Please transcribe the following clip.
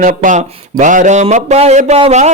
அப்பா வாரோமப்பா எப்பா.